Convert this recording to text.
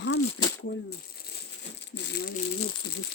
Прикольно. Не знаю, мені особисто.